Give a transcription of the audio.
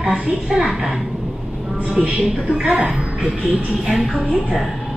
Tasik Selatan. Stesen pertukaran ke KTM Komuter.